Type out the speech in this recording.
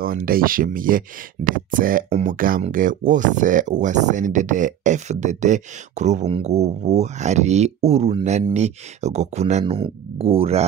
Ndayishimiye ndetse umugambwe wose wa CNDD FDD. Kuri ubu ngubu hari urunani rwo kunanugura.